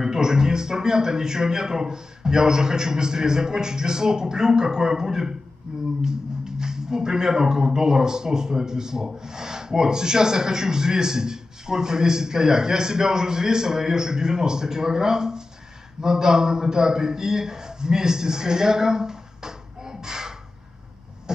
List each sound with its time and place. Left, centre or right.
0.0 s a man's voice: centre